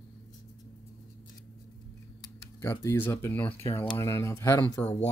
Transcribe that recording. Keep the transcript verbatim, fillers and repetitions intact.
Got these up in North Carolina, and I've had them for a while.